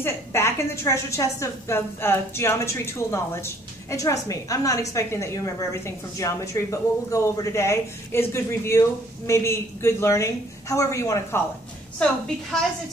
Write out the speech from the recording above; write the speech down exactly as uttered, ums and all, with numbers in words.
Back in the treasure chest of, of uh, geometry tool knowledge. And trust me, I'm not expecting that you remember everything from geometry, but what we'll go over today is good review, maybe good learning, however you want to call it. So because it's